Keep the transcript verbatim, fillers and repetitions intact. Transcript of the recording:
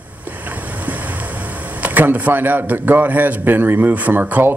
Come to find out that God has been removed from our culture.